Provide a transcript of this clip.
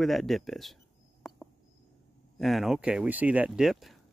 Where that dip is. And okay, we see that dip.